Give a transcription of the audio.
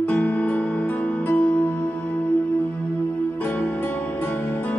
(no speech)